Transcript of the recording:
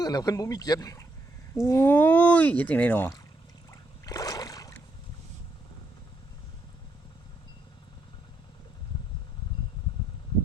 แล้วเพิ่นบ่มีเกียรติ โอ้ยเฮ็ดจังได๋เนาะ